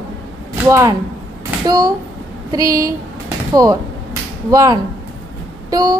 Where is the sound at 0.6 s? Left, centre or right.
Centre.